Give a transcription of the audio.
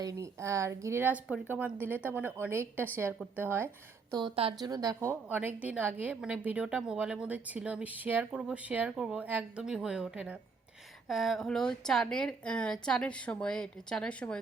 আর গিরিরাজ পরিক্রমা দিলে তো মানে অনেকটা শেয়ার করতে হয়। তো তার জন্য দেখো অনেক দিন আগে মানে ভিডিওটা মোবাইলের মধ্যে ছিল, আমি শেয়ার করব শেয়ার করব একদমই হয়ে ওঠে না। হলো চানের সময়।